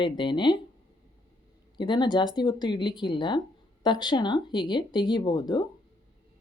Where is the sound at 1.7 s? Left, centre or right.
Centre.